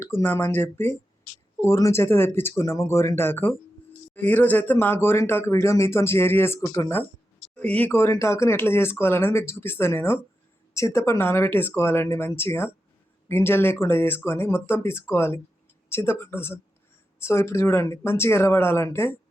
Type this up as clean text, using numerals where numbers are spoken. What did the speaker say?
పెట్టుకుందామని చెప్పి ఊరు నుంచి అయితే తెప్పించుకున్నాము గోరింటాకు. ఈరోజు అయితే మా గోరింటాకు వీడియో మీతో షేర్ చేసుకుంటున్నా. ఈ గోరింటాకుని ఎట్లా చేసుకోవాలనేది మీకు చూపిస్తాను నేను. చింతపండు నానబెట్టేసుకోవాలండి మంచిగా, గింజలు లేకుండా చేసుకొని మొత్తం పిసుకోవాలి చింతపండు రసం. సో ఇప్పుడు చూడండి, మంచిగా ఎర్రబడాలంటే.